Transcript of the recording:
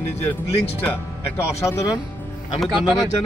নিজের ফিলিংসটা একটা অসাধারণ। আমি ধন্যবাদ জানাই।